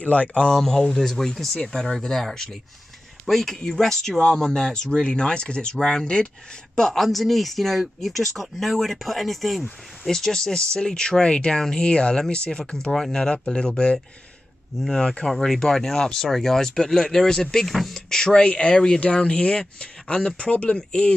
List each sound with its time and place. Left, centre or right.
0.0 s speech: left
0.3 s speech: left
0.6 s speech: centre
6.9 s speech: centre
15.2 s speech: centre
17.6 s speech: centre
18.1 s speech: centre
18.4 s speech: left